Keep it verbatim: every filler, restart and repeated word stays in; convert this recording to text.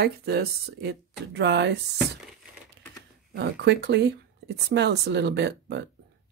Like this, it dries uh, quickly. It smells a little bit, but.